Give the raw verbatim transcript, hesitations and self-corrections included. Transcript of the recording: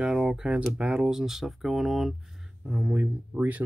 Got all kinds of battles and stuff going on. Um, we recently